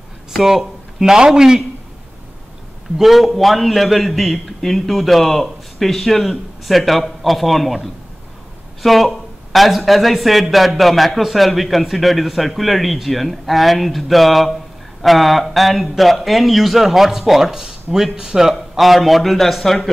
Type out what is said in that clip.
So now we go one level deep into the spatial setup of our model. So as I said that the macrocell we considered is a circular region, and the end user hotspots which are modeled as